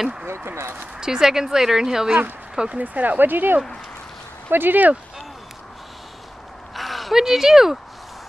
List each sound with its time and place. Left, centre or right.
0.5 s speech: right
0.9 s a woman's voice: centre
2.7 s speech: right
6.7 s a sound: centre
7.2 s a woman's voice: centre